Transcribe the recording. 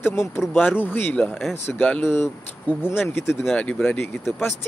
Kita memperbaruilah segala hubungan kita dengan adik-beradik kita. Pasti.